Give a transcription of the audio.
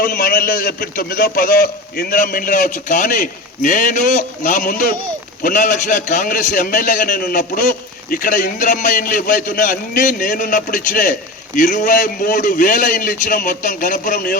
మనలో చెప్పి 9వ 10వ ఇందిరమ్మ ఇండ్లు రావచ్చు. కానీ నేను నా ముందు పొన్నాల లక్ష్మయ్య కాంగ్రెస్ ఎమ్మెల్యేగా నేను ఉన్నప్పుడు ఇక్కడ ఇందిరమ్మ ఇండ్లు ఏవైతున్నాయో అన్నీ నేనున్నప్పుడు ఇచ్చినే 23,000 ఇండ్లు ఇచ్చిన మొత్తం గణపురం.